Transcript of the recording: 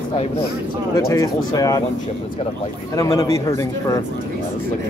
The taste was bad, and I'm going to be hurting for